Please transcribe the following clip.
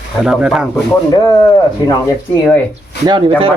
สำหรับแนวทาง ทุกคนเด้อพี่น้อง FC เอ้ย แนวนี้ไปใช่